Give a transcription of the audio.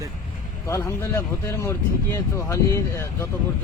তো আলহামদুলিল্লাহ ভূতের মোড় থেকে চৌহালির যত পর্যন্ত।